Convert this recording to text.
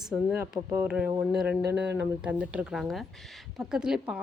வந்து அப்பப்போ ஒரு 1 2ன்னு நம்மளுக்கு தந்துட்டுருக்குறாங்க. பக்கத்துலேயே.